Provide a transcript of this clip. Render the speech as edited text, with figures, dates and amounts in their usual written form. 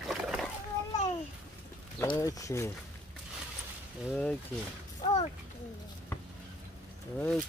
Okay. Okay. Okay.